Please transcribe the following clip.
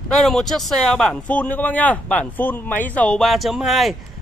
Đây là một chiếc xe bản full nữa các bác nhá. Bản full máy dầu 3.2.